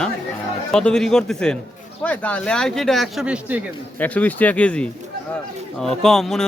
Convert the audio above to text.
কত বিক্রি করতেছেন? ওই দালে আর কি 120 টাকা কেজি। 120 টাকা কেজি। ও, কম মনে।